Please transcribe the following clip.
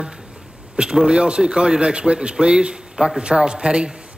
Mr. Bugliosi, call your next witness, please. Dr. Charles Petty.